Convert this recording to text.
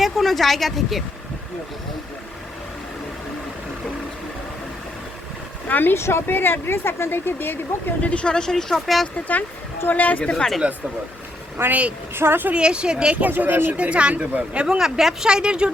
কোনো জায়গা থেকে। আমি শপের অ্যাড্রেস আপনাদেরকে দিয়ে দিব, কেউ যদি সরাসরি শপে আসতে চান চলে আসতে পারেন। চলে আসতে পারবে। মানে সরাসরি এসে দেখে যদি নিতে চান এবং ব্যবসায়ীদের জন্য।